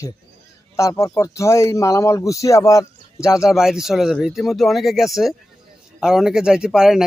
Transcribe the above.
তারপর করতে হয় এই মালামাল গুছিয়ে আবার যার যার বাড়িতে চলে যাবে। ইতিমধ্যে অনেকে গেছে আর অনেকে যাইতে পারে না।